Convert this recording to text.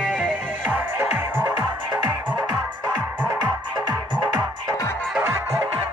(no speech)